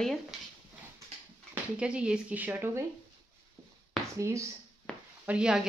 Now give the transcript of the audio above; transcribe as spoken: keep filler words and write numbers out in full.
है। ठीक है जी, ये इसकी शर्ट हो गई, स्लीव्स, और ये आ गया।